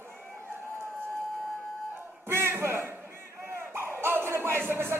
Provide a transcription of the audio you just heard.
People, out to the voice of Mr.